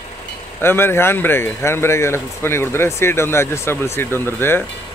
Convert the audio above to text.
அதே மாதிரி hand brake இதில் ஃபிக்ஸ் பண்ணி கொடுத்துரு. சீட் வந்து அட்ஜஸ்டபிள் சீட் வந்துடுது.